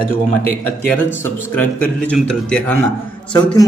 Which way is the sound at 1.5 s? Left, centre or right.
Centre.